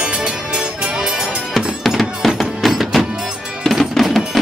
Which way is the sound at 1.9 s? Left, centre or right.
Centre.